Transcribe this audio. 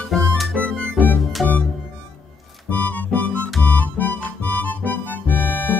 (no speech)